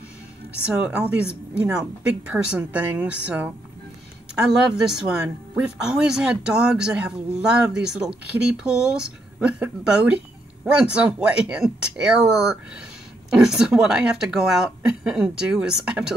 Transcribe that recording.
So all these, you know, big person things. So I love this one. We've always had dogs that have loved these little kiddie pools. But Bodie runs away in terror. So what I have to go out and do is I have to